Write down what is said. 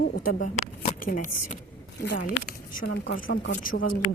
У тебе кінець. Далі, що нам кажуть? Вам кажуть, що у вас буде.